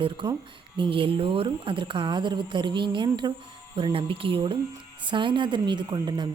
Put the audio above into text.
இருக்கிறோம். நீங்கள் எல்லோரும் அதற்கு ஆதரவு தருவீங்கன்ற ஒரு நம்பிக்கையோடும் சாய்நாதர் மீது கொண்ட.